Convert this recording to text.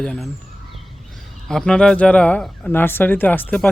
জানান। আপনারা যারা নার্সারিতে আসতে।